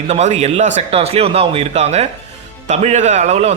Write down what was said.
இந்த மாதிரி எல்லா செக்டார்ஸ்லேயும் வந்து அவங்க இருக்காங்க. தமிழக அளவில்.